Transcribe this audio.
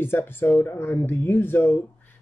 Episode on the Juzo.